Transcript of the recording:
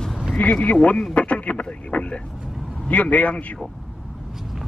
이게 원 물줄기입니다. 이게 원래. 이건 내양지고.